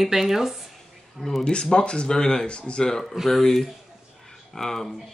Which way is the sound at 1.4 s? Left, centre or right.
Left.